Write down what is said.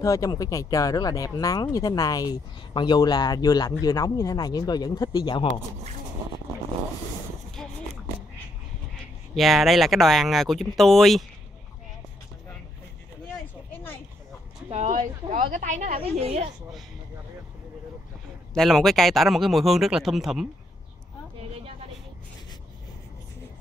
Thơ trong một cái ngày trời rất là đẹp nắng như thế này, mặc dù là vừa lạnh vừa nóng như thế này nhưng tôi vẫn thích đi dạo hồ. Và đây là cái đoàn của chúng tôi. Trời ơi, cái tay nó làm cái gì á? Đây là một cái cây tỏa ra một cái mùi hương rất là thum thủm.